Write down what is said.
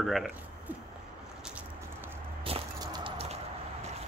Regret it.